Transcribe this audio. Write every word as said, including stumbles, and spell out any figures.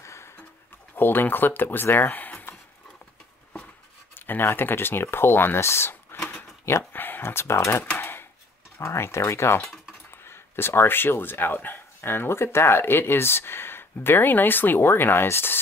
holding clip that was there. And now I think I just need to pull on this. Yep, that's about it. All right, there we go. This R F shield is out. And look at that. It is very nicely organized.